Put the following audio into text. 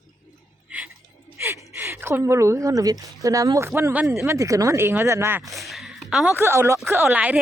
คนบ่รู้คือคนรู้ผิด เพิ่นว่ามันสิขึ้นของมันเองว่าซั่นว่า เอา เฮาคือเอาหลายแท้